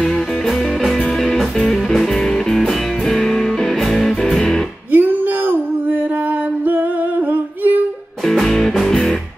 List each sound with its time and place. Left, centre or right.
1.6 s music: centre
3.9 s music: centre
4.9 s a sound: right
8.3 s music: centre